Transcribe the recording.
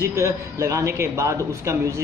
लगाने के बाद उसका म्यूजिक।